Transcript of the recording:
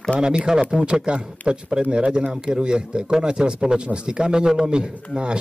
Pána Michala Púčeka, toť v prednej rade nám keruje, to je konateľ spoločnosti Kameňolomy, náš.